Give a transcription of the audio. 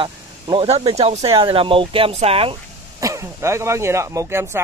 Nội thất bên trong xe thì là màu kem sáng. Đấy các bác nhìn ạ, màu kem sáng.